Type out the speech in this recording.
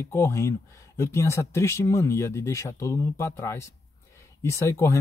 Correndo. Eu tinha essa triste mania de deixar todo mundo para trás e sair correndo.